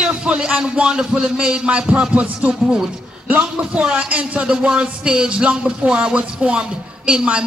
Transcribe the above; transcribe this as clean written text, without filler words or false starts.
Fearfully and wonderfully made, my purpose took root. Long before I entered the world stage, long before I was formed in my